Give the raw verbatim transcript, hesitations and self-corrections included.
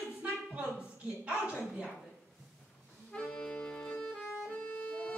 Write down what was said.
Znak Polski, Orzeł Biały.